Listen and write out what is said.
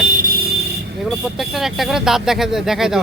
এগুলো প্রত্যেকটার একটা করে দাঁত দেখাই দেওয়া।